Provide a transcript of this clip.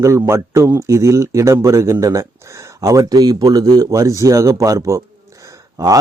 மட்டும் இதில் இடம்பெறுகின்றன. அவற்றை இப்பொழுது வரிசையாக பார்ப்போம்.